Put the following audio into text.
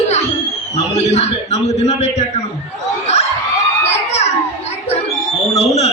ನಮ್ಗೆ ದಿನ ಭೇಟಿ ಹಾಕ ನಾವು. ಯಾಕ ಯಾಕ? ಅವನವನ.